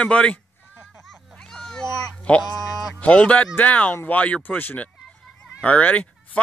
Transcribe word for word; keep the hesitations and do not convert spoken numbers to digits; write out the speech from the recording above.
Buddy. Hold, hold that down while you're pushing it. All right, ready?